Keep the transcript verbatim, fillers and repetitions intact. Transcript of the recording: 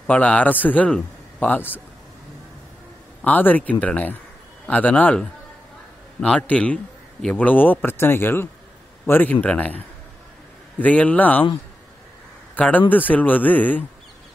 பல அரசுகள் ஆதரிக்கின்றன. அதனால் நாட்டில் எவ்வளவோ பிரச்சனைகள் வருகின்றன. இதையெல்லாம் கடந்து செல்வது.